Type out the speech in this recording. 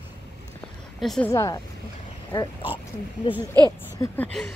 This is it.